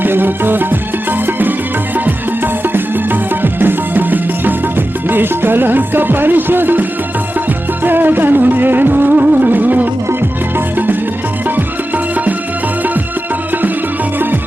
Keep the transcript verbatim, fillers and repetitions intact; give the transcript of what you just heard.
నిష్కలంక పరిశుద్ధను నేను.